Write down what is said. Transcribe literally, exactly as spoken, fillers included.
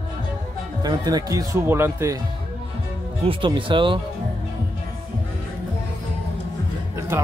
También tiene aquí su volante customizado. El